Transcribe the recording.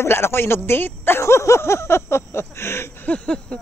Wala na ko inog date.